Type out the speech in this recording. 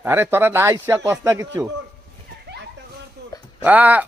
আরে তোরা না ইচ্ছা কস না কিছু।